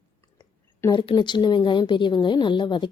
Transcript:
நறுக்குன சின்ன வெங்காயம் பெரிய வெங்காயம் நல்லா வதக்கி.